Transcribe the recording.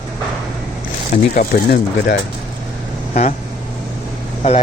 อันนี้ก็เอาไปนึ่งก็ได้ ฮะ อะไร